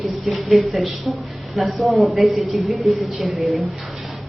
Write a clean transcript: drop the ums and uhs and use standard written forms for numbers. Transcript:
Кількістю 30 штук на суму 10,2 тисячі гривень.